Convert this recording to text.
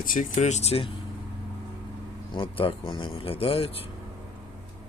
Цій кришці от так вони виглядають.